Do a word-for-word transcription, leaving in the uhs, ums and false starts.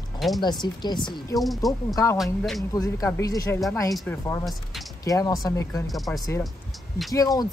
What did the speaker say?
Honda Civic S I. Eu tô com o carro ainda, inclusive acabei de deixar ele lá na Race Performance, que é a nossa mecânica parceira. E o que aconteceu?